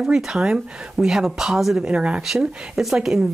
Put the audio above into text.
Every time we have a positive interaction, it's like